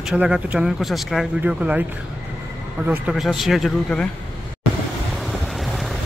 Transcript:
अच्छा लगा तो चैनल को सब्सक्राइब, वीडियो को लाइक और दोस्तों के साथ शेयर ज़रूर करें।